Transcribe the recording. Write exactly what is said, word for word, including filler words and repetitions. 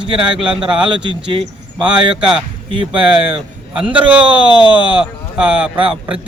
రాజకీయ నాయకులందరూ ఆలోచించి మా యొక్క ఈ ప- అందరూ ఆ, ప్ర- ప్రతి.